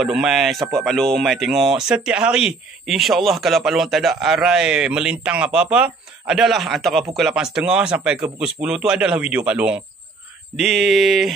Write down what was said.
Duk mai support Pak Long, mai tengok setiap hari. InsyaAllah kalau Pak Long tak ada arai melintang apa-apa, adalah antara pukul 8.30 sampai ke pukul 10 tu adalah video Pak Long. Di